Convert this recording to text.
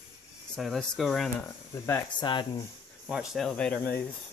So let's go around the back side and watch the elevator move.